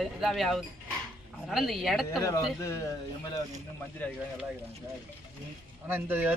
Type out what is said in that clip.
இதாகவே ஆகுது. அதனால இந்த இடத்த விட்டு வந்து எம்எல்ஏ நின்று மந்திரி ஆகிறாங்க, எல்லாம் ஆகிறாங்க சார். ஆனால் இந்த.